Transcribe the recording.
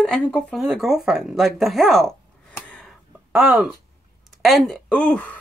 And go find another girlfriend. Like, the hell. And, ooh.